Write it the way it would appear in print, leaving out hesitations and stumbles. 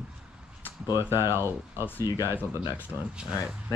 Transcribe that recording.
But with that, I'll see you guys on the next one. All right.